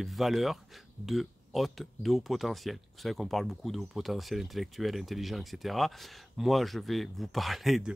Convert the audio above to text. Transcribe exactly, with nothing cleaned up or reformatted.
Valeurs de haute, de haut potentiel. Vous savez qu'on parle beaucoup de haut potentiel intellectuel, intelligent, et cetera. Moi, je vais vous parler de